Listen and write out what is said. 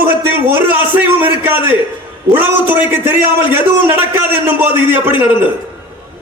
சமூகத்தில் ஒரு அசைவும் இருக்காது, உளவுத்துறைக்கு தெரியாமல் எதுவும் நடக்காது என்னும் போது இது எப்படி நடந்தது?